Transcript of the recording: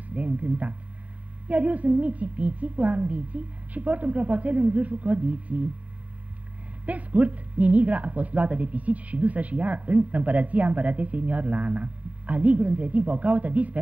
De încântat. Iar eu sunt miții-piții cu ambiții și port un clopoțel în vârful codiții. Pe scurt, Ninigra a fost luată de pisici și dusă și ea în împărăția împărătesei Miorlana. Aligru între timp o caută disperat.